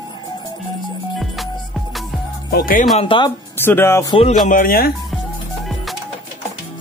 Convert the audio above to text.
Oke, mantap. Sudah full gambarnya.